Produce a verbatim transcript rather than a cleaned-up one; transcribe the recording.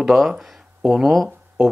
Bu da onu o